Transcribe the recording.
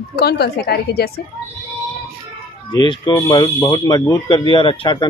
कौन कौन से कार्य के जैसे? देश को बहुत बहुत मजबूत कर दिया, रक्षा।